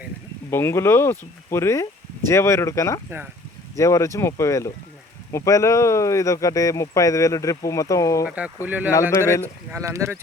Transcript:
బొంగులు పురి జేవైరుడు కనా? జేవర్ వచ్చి 30,000. 30,000 ఇది ఒకటి 35,000 డ్రిప్ మొత్తం 40,000. వాళ్ళందరూ వచ్చి.